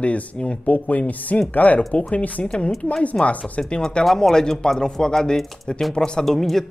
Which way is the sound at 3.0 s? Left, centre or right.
Left.